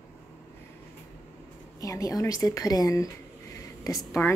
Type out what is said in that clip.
And the owners did put in this barn.